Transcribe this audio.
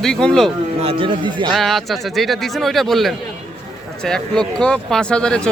দুই কমলো? না, যেটা দিছি। হ্যাঁ, আচ্ছা আচ্ছা, যেটা দিয়েছেন ওইটা বললেন। আচ্ছা, 1,05,000-এ।